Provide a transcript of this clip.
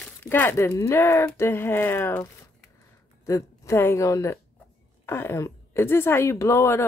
Got the nerve to have the thing on the... Is this how you blow it up?